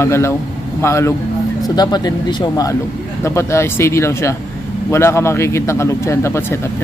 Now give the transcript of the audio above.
Gumagalaw, umaalog. So dapat hindi siya umaalog. Dapat steady lang siya. Wala ka makikitang alog dyan. Dapat set up.